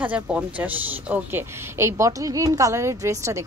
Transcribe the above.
1050। ওকে, এই bottle green কালারের ড্রেসটা দেখুন।